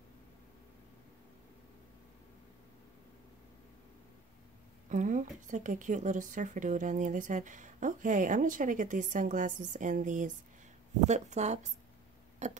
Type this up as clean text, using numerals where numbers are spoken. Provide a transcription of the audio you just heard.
It's like a cute little surfer dude on the other side. Okay, I'm gonna try to get these sunglasses and these flip-flops.